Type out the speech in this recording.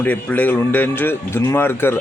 பிள்ளைகள் உண்டென்று துன்மார்க்கர்.